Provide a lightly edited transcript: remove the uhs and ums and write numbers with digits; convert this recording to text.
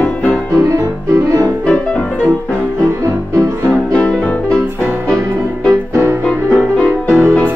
(no speech)